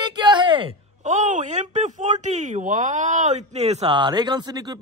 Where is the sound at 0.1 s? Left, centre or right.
Centre.